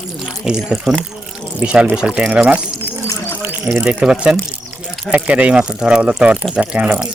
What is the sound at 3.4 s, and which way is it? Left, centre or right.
Water, right.